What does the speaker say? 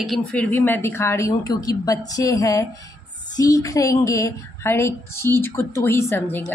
लेकिन फिर भी मैं दिखा रही हूँ क्योंकि बच्चे हैं, सीखेंगे हर एक चीज़ को तो ही समझेंगे।